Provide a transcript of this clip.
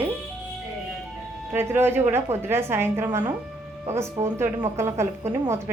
ప్రతిరోజు కూడా పొద్దున సాయంత్రం మనం ఒక స్పూన్ తోటి ముక్కలు కలుపుకుని మూత.